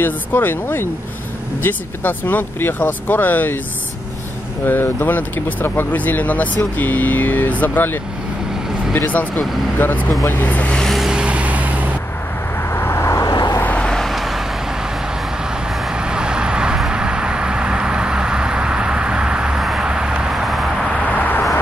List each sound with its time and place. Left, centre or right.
0.0 s speech: left
4.6 s speech: left
10.8 s vehicle: centre
11.1 s vehicle: centre
12.6 s vehicle: left
13.2 s vehicle: left
13.6 s vehicle: left
13.8 s vehicle: centre
15.8 s vehicle: centre
21.1 s a sound: left